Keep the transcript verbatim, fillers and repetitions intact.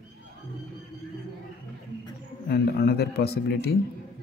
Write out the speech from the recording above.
And another possibility.